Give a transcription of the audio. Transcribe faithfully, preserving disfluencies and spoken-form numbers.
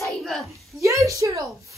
Saver, you should have.